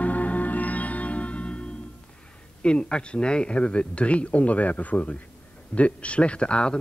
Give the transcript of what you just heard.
In Artsenij hebben we drie onderwerpen voor u. De slechte adem.